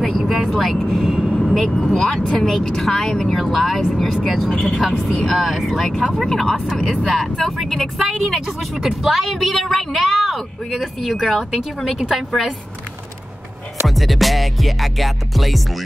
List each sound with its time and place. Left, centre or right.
0.0 s vehicle: centre
0.8 s speech: centre
1.3 s speech: centre
4.5 s a woman's voice: centre
13.8 s speech: centre